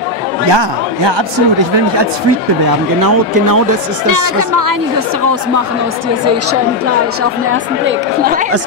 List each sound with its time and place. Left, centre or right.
0.5 s speech: right
4.1 s speech: right